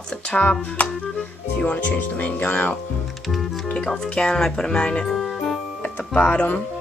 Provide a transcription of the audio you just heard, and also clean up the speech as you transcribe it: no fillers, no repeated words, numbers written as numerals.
The top, if you want to change the main gun out, take off the cannon. I put a magnet at the bottom.